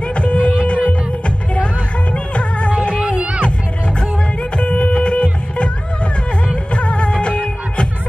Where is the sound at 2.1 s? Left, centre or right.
Left.